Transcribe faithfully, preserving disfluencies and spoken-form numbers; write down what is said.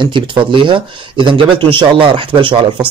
انت بتفضليها. إذا انقبلتوا ان شاء الله راح تبلشوا على الفصل.